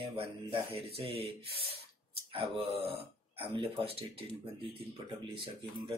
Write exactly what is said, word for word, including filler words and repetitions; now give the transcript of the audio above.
भन्दाखेरि चाहिँ अब हामीले first aid training पनि दुई तिन पटक लिइसक्यौँ र।